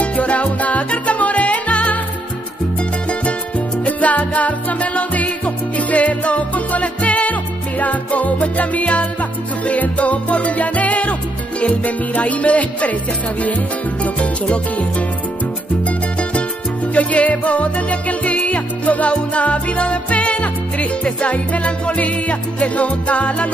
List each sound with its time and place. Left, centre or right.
0.0 s music: left
3.1 s music: left
14.5 s music: left
16.2 s music: left